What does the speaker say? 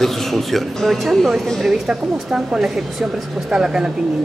De sus funciones. Aprovechando esta entrevista, ¿cómo están con la ejecución presupuestal acá en La Pinguina?